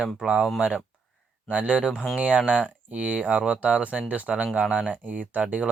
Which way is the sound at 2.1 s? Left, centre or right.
Right.